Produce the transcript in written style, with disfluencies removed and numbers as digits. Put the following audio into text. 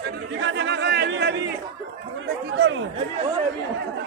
ঠিক আছে কাকা, হেভি হেভি। কি করবো?